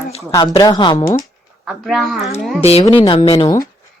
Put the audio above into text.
అబ్రాహాము అబ్రహాము దేవుని నమ్మెను.